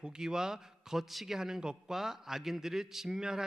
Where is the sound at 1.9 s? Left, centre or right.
Centre.